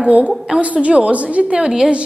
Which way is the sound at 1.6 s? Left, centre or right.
Right.